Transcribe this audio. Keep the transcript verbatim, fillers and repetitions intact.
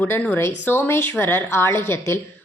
உடனுறை சோமேஸ்வரர் ஆலயத்தில்.